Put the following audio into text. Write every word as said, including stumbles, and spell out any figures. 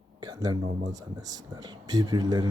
Kendilerini normal zannetsinler. Birbirlerine.